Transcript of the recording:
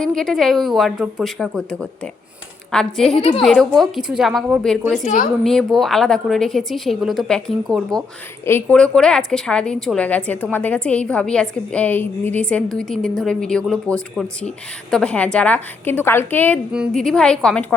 দিন কেটে যায় ওই ওয়ার্ড্রোব পরিষ্কার করতে করতে। আর যেহেতু বেরোবো, কিছু জামা কাপড় বের করেছি যেগুলো নেবো, আলাদা করে রেখেছি, সেইগুলো তো প্যাকিং করব। এই করে করে আজকে সারাদিন চলে গেছে। তোমাদের কাছে এইভাবেই আজকে এই রিসেন্ট 2-3 দিন ধরে ভিডিওগুলো পোস্ট করছি। তবে হ্যাঁ, যারা কিন্তু কালকে দিদিভাই কমেন্ট।